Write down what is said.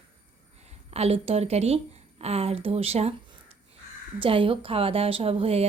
আলুর তরকারি আর ধোসা। যাই হোক, খাওয়া দাওয়া সব হয়ে গেছে।